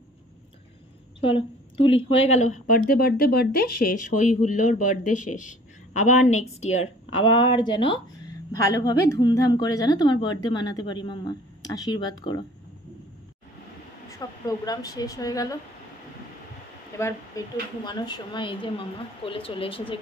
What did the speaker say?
চলো তুলি, হয়ে গেল birthday, birthday, birthday শেষ, হই হুল্লোড় বার্থডে শেষ। আবার নেক্সট ইয়ার আবার যেন ভালোভাবে ধুমধাম করে যেন তোমার বার্থডে মানাতে পারি মাম্মা, আশীর্বাদ করো। সব প্রোগ্রাম শেষ হয়ে গেল, এবার একটু ঘুমানোর সময় এই যে মামা কোলে চলে এসেছে।